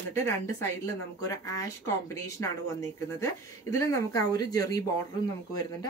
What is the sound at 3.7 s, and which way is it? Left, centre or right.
Speech, centre.